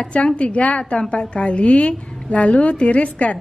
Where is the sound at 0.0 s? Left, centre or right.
Left.